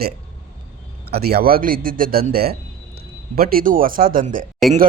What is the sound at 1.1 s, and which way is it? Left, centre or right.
A man's voice, right.